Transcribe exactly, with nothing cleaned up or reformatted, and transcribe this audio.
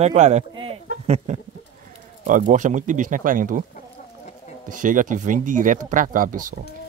Né, Clara? É. Ó, gosta muito de bicho, né, Clarinha? Tu? Chega aqui, vem direto pra cá, pessoal.